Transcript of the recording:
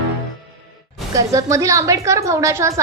कर्जतमधील आंबेडकर भवनाच्या.